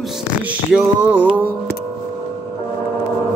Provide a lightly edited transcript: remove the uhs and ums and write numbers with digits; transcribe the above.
To show.